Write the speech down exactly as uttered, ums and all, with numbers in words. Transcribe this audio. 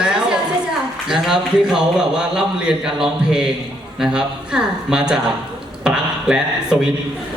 แล้ว 谢谢 นะครับที่เขาแบบว่าร่ำเรียนการร้องเพลงนะครับ ค่ะ มาจากปลั๊กและสวิตช์。